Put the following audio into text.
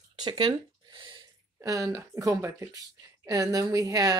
Chicken. And I'm going by pictures. And then we have